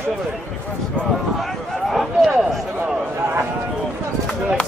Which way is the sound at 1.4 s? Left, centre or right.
Centre.